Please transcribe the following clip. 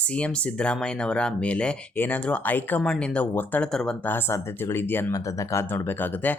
CM ಸಿದ್ದರಾಮಯ್ಯನವರ ಮೇಲೆ ಏನಾದರೂ ಹೈಕಮಾಂಡ್ನಿಂದ ಒತ್ತಡ ತರುವಂತಹ ಸಾಧ್ಯತೆಗಳಿದೆಯಾ ಅನ್ನುವಂಥದ್ದನ್ನ ಕಾದು ನೋಡಬೇಕಾಗುತ್ತೆ.